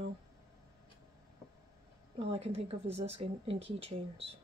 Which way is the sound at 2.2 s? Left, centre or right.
Right.